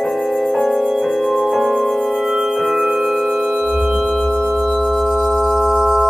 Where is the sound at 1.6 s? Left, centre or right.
Centre.